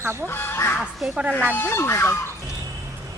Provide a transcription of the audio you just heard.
খাবো। আজকে কটা লাগবে নিয়ে যাই।